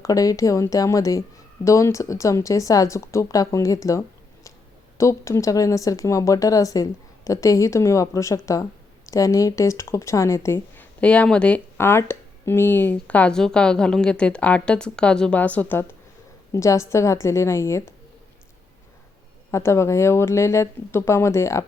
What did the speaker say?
कढई ठेवून त्यामध्ये 2 चमचे साजूक तूप टाकून घेतलं. तूप तुमच्याकडे नसेल किंवा बटर असेल तर तेही तुम्ही वापरू शकता, त्याने टेस्ट खूप छान येते. तर यामध्ये 8 मी काजू घालून घेतलेत. 8च काजू बास होतात, जास्त घातलेले नाही आहेत. आता बघा, या उरलेल्या तुपामध्ये.